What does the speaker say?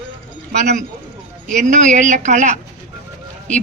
మనం ఎన్నో ఏళ్ల కళ. ఈ.